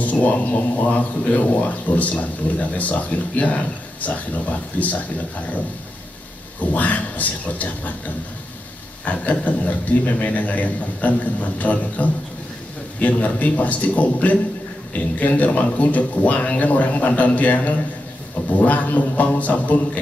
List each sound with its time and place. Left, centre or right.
0.0 s speech: left
6.6 s speech: left
9.0 s speech: left